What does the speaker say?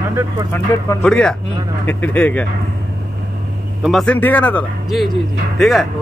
100%। Foot गया? ठीक है, तो मशीन ठीक है ना दादा? जी जी जी ठीक है।